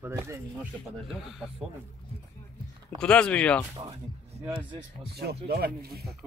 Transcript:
Подожди, немножко подождем, тут посолим. Куда сбежал? Я здесь посмотрю. Давай.